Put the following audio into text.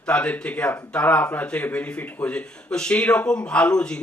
তাদের থেকে, তারা আপনার থেকে বেনিফিট খোঁজে। তো সেই রকম ভালো জিনিস।